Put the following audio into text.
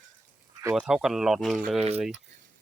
ตัวเท่ากันลอนเลย